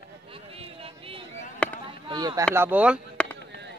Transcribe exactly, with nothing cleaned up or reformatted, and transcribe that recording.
और ये पहला बॉल।